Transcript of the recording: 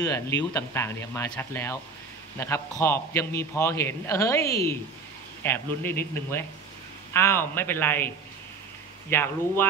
ริ้วต่างๆเนี่ยมาชัดแล้ว นะครับ ขอบยังมีพอเห็นเฮ้ย แอบลุ้นได้นิดนึงเว้ย อ้าวไม่เป็นไร อยากรู้ว่า